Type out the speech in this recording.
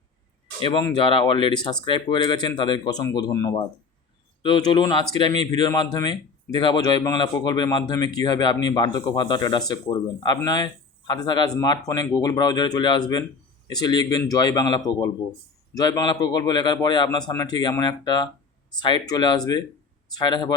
এবং যারা already subscribe করে রেখেছেন তাদেরকে অসংখ্য ধন্যবাদ। তো চলুন, আজকের আমি এই ভিডিওর মাধ্যমে দেখাবো জয় বাংলা প্রকল্পের মাধ্যমে কীভাবে আপনি বার্ধক্য ভাতা স্ট্যাটাস চেক করবেন। আপনার হাতে থাকা স্মার্টফোনে গুগল ব্রাউজারে চলে আসবেন, এসে লিখবেন জয় বাংলা প্রকল্প। জয় বাংলা প্রকল্প লেখার পরে আপনার সামনে ঠিক এমন একটা সাইট চলে আসবে। সাইট আসার পর।